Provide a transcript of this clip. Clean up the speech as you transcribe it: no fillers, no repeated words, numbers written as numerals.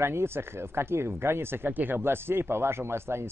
В границах каких областей, по-вашему, останется?